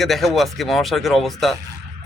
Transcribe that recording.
দেখাবো আজকে মহাসড়কের অবস্থা।